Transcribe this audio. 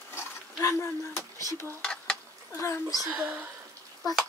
Ram Ram Ram Shiv Ram Shiv.